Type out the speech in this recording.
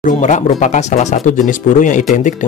Burung merak merupakan salah satu jenis burung yang identik